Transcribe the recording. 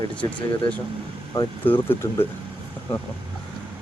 അടിച്ചടിച്ച് ഏകദേശം അത് തീർത്തിട്ടുണ്ട്.